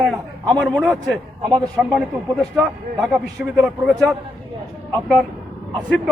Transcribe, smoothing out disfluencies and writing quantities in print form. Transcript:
না। আমার মনে হচ্ছে আমাদের সম্মানিত উপদেষ্টা, ঢাকা বিশ্ববিদ্যালয়ের প্রফেসর আপনার আসিফ।